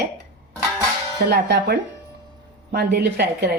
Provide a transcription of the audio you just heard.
चला आता आपण मांदेली फ्राय करायला.